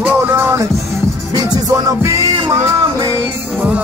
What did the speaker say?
Roll on it. Bitches wanna be my mate.